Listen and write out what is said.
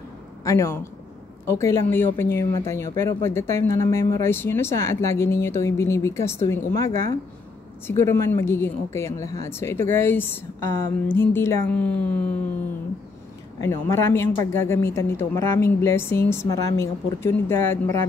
Ano, okay lang na i-open nyo yung mata nyo. Pero pag the time na na-memorize nyo na siya at lagi ninyo ito ibinibigkas tuwing umaga, siguro man magiging okay ang lahat. So ito guys, hindi lang, ano, marami ang paggagamitan nito. Maraming blessings, maraming oportunidad, maraming